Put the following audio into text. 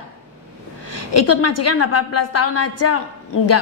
Ikut majikan 18 tahun aja nggak.